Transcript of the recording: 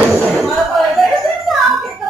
Mas eu falei, bem sentar, porque